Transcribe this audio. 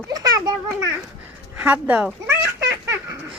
না, দেবো না। হাত দাও।